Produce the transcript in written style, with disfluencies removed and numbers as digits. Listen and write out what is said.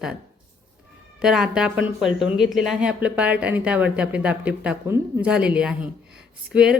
तर आता आपण पलटवून घेतलेलं आहे आपलं पार्ट आणि त्यावरती आपली दापटीप टाकून झालेली आहे. स्क्वेअर.